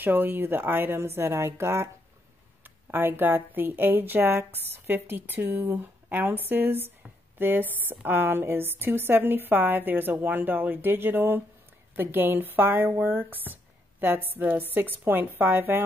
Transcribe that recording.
Show you the items that I got. I got the Ajax 52 ounces. This is $2.75. There's a $1 digital. The Gain Fireworks, that's the 6.5 ounce.